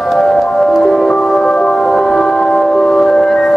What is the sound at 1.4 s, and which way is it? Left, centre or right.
Music, centre.